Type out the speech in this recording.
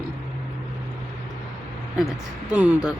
Evet, bunun da